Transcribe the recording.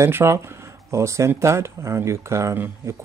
Central or centered, and you can